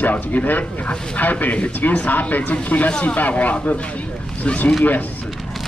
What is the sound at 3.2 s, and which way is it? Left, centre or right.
Speech, left.